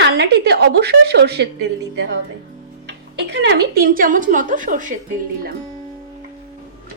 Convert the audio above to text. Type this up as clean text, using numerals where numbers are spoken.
রান্নাটিতে অবশ্যই সর্ষের তেল দিতে হবে। এখানে আমি 3 চামচ মতো সর্ষের তেল দিলাম।